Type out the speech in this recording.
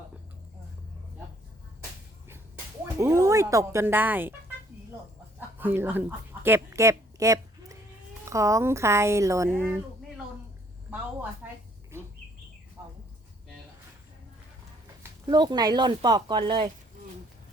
อุ้ย ตกจนได้ นี่หล่น เก็บ เก็บ เก็บ ของใครหล่น ลูกนี่หล่นเบาอ่ะ ใช่ เบา ลูกไหนหล่นปอกก่อนเลย